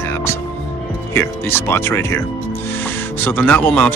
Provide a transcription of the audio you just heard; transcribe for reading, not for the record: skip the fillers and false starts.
Tabs. Here, these spots right here. So the nut will mount.